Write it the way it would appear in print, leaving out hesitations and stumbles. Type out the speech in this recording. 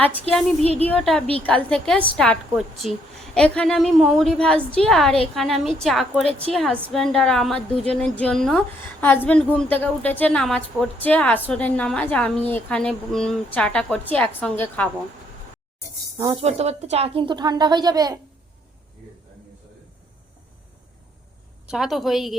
আজকে আমি ভিডিওটা বিকাল থেকে স্টার্ট করছি। এখানে আমি মৌরি ভাজছি আর এখানে আমি চা করেছি হাজব্যান্ড আর আমার দুজনের জন্য। হাজব্যান্ড ঘুম থেকে উঠেছে, নামাজ পড়ছে, আসরের নামাজ। আমি এখানে চাটা করছি, একসঙ্গে খাবো। নামাজ পড়তে পড়তে চা কিন্তু ঠান্ডা হয়ে যাবে। চা তো হয়েই।